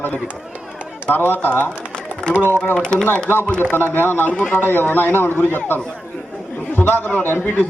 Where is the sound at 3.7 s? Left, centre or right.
Left.